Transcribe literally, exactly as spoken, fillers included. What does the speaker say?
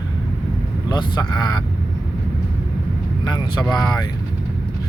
รถสะอาด นั่งสบาย